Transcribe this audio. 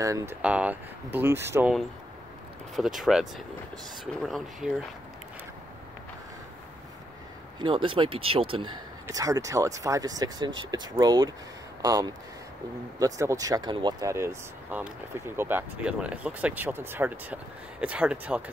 And bluestone for the treads. Just swing around here. You know, this might be Chilton. It's hard to tell. It's 5 to 6 inch. It's road. Let's double check on what that is. If we can go back to the other one. It looks like Chilton's hard to tell. It's hard to tell because